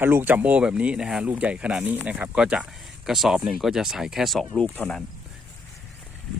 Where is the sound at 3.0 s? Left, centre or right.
Centre.